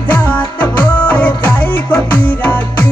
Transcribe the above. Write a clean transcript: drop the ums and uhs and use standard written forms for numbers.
जात भोय जाई को पीरा।